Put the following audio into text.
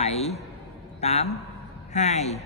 7 8 2.